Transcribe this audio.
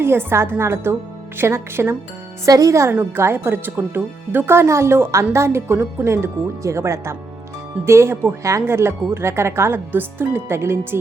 సాధనాలతో క్షణక్షణం శరీరాలను గాయపరుచుకుంటూ దుకాణాల్లో అందాన్ని కొనుక్కునేందుకు ఎగబడతాం. దేహపు హ్యాంగర్లకు రకరకాల దుస్తుల్ని తగిలించి.